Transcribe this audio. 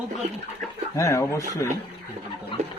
হ্যাঁ, অবশ্যই।